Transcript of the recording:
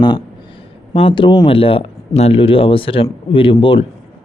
മാത്രവുമല്ല, നല്ലൊരു അവസരം വരുമ്പോൾ.